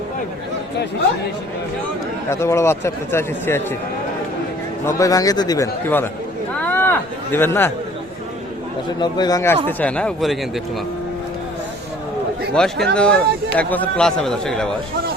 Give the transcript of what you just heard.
এত বড় বাচ্চা 85 86, 90 ভাঙে তো দিবেন, কি বলেন? দিবেন না? দর্শক 90 ভাঙে আসতে চায় না, উপরে কিন্তু একটু মাপ। বয়স কিন্তু 1 বছর প্লাস হবে দর্শক, এটা বয়স।